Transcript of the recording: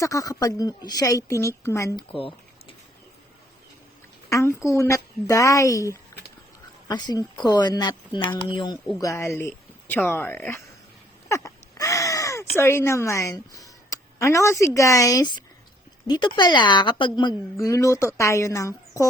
Saka kapag siya ay tinikman ko, ang kunat day. Kasing kunat ng yung ugali. Char. Sorry naman. Ano kasi guys, dito pala kapag magluluto tayo ng